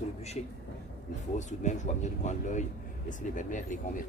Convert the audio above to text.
Sur le bûcher. Une fosse, tout de même, je vois venir du coin de l'œil, laisser les belles-mères et les grands-mères.